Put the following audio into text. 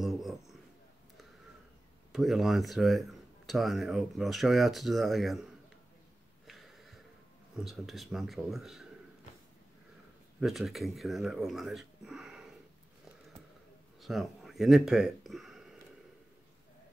Loop up. Put your line through it, tighten it up, but I'll show you how to do that again. Once I dismantle this. A bit of kink in it, that will manage. So, you nip it.